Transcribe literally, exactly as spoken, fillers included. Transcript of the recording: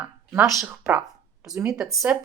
наших прав. Розумієте, це